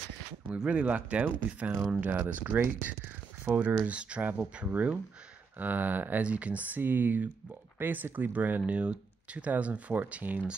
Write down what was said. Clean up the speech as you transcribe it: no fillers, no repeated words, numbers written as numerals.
We really lucked out. We found this great Fodor's Travel Peru. As you can see, basically brand new, 2014.